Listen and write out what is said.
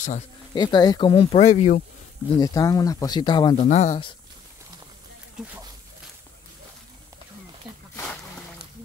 Esta es como un preview donde están unas positas abandonadas.